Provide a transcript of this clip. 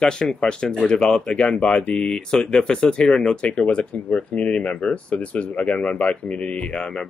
Discussion questions were developed again by the facilitator and note taker were community members. So this was again run by community members.